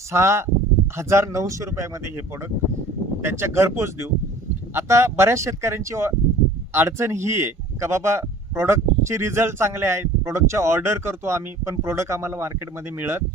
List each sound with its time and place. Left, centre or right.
0.1 s a man's voice: right